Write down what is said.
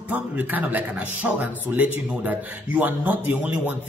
Probably kind of like an assurance to let you know that you are not the only one.